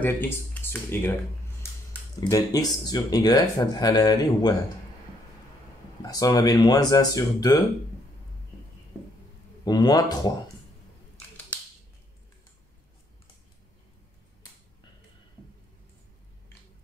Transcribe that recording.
ديال x sur y. إذا x sur y في هذه الحالة هذه هو هذا، محصور ما بين moins 1 sur 2 و moins 3.